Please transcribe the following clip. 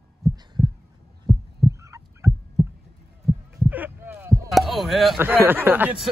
Oh, hell, bro, you don't get.